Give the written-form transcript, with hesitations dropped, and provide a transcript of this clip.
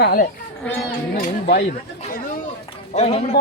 ಅಲ್ಲೇ ಇನ್ನು ಹೆಂಗ್ ಬಾಯಿ ಇದೆ. ಹೆಂಗ್.